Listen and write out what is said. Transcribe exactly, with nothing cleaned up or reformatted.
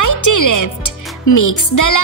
Left. Mix the